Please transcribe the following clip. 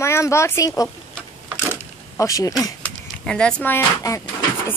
My unboxing. Oh shoot. And that's my, and it's